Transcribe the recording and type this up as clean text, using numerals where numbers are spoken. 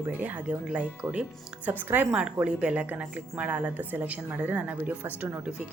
ಹಾಗೆ ಒಂದು ಲೈಕ್ ಕೊಡಿ, ಸಬ್ಸ್ಕ್ರೈಬ್ ಮಾಡ್ಕೊಳ್ಳಿ. ಬೆಲ್ಲೈಕನ್ನ ಕ್ಲಿಕ್ ಮಾಡಿ ಆಲ್ ಅಂತ ಸೆಲೆಕ್ಷನ್ ಮಾಡಿದ್ರೆ ನನ್ನ video first notification.